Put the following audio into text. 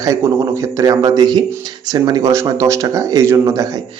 কোনো কোনো ক্ষেত্রে আমরা দেখি সেন্ড মানি করার সময় 10 টাকা এই জন্য দেখায়।